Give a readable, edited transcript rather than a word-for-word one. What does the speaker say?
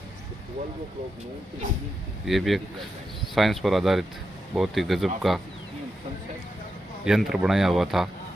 ये भी एक साइंस पर आधारित बहुत ही गजब का यंत्र बनाया हुआ था।